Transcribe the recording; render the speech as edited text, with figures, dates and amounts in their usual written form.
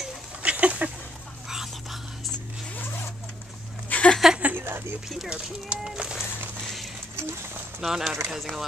We're on the bus. We love you, Peter Pan. Non-advertising allowed.